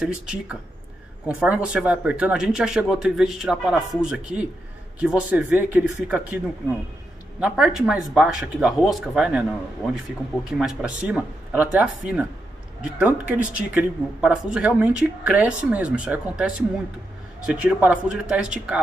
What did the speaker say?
Ele estica. Conforme você vai apertando, a gente já chegou a ter vez de tirar parafuso aqui, que você vê que ele fica aqui na parte mais baixa aqui da rosca, vai, né, onde fica um pouquinho mais para cima, ela até afina. De tanto que ele estica, o parafuso realmente cresce mesmo, isso aí acontece muito. Você tira o parafuso, ele está esticado.